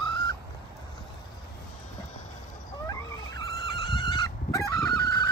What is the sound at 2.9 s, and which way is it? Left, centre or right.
Wild animals, centre.